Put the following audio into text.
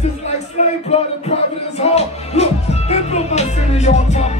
Just like slave blood in Providence Hall. Look, they built my city on top.